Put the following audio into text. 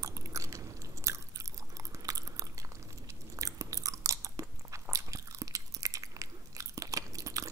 (no speech)